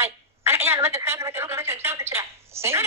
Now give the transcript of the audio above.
Ani ciyaal ma jirtaa, ma jiro, ma jiro, ma jira. Say.